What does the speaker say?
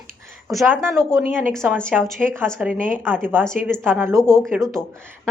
ગુજરાતના લોકોની અનેક સમસ્યાઓ છે, ખાસ કરીને આદિવાસી વિસ્તારના લોકો, ખેડૂતો.